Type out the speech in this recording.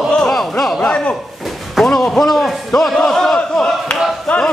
Bravo, bravo, bravo. Ponovo, ponovo. To.